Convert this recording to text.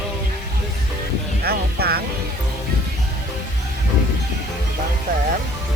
เอาของปัง บางแสน